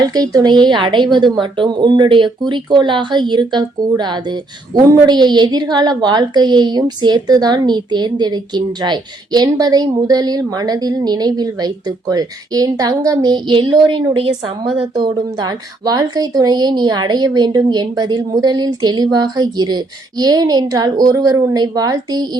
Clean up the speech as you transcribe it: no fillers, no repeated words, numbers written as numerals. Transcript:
வாழ்க்கை துணையை அடைவது மட்டும் உன்னுடைய குறிக்கோளாக இருக்கக்கூடாது. உன்னுடைய எதிர்கால வாழ்க்கையையும் சேர்த்துதான் நீ தேர்ந்தெடுக்கின்றாய் என்பதை முதலில் மனதில் நினைவில் வைத்துக்கொள். என் தங்கமே, எல்லோரினுடைய சம்மதத்தோடும் தான் வாழ்க்கை துணையை நீ அடைய வேண்டும் என்பதில் முதலில் தெளிவாக இரு. ஏனென்றால் ஒருவர் உன்னை வாழ்த்தி